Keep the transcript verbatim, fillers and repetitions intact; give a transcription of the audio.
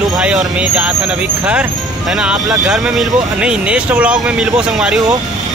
भाई और मैं जात हन अभी घर है ना, आप लोग घर में मिलबो नहीं, नेक्स्ट व्लॉग में मिलबो संगवारी हो।